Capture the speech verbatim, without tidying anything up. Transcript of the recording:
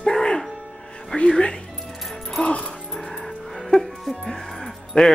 Spin around. Are you ready? Oh. There.